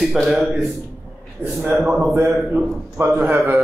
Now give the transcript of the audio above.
Citadel is not there, but you have a